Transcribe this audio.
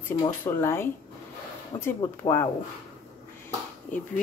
Ti mòso lay, yon ti bout pwawo. Epi.